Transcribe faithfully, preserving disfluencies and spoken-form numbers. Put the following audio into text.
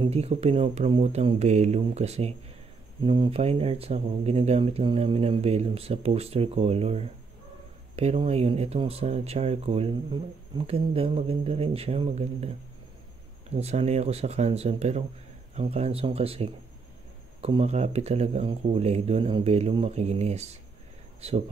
Hindi ko pinopromote ang vellum kasi nung fine arts ako, ginagamit lang namin ang vellum sa poster color. Pero ngayon, itong sa charcoal, maganda, maganda rin siya, maganda. Sanay ako sa Canson, pero ang Canson kasi, kumakapit talaga ang kulay doon, ang vellum makinis. So,